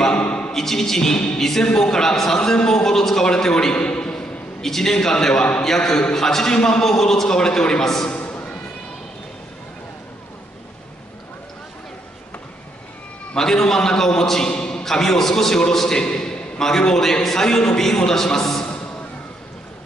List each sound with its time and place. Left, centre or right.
0.0 s a sound: left
0.5 s a man's voice: centre
13.4 s a man's voice: centre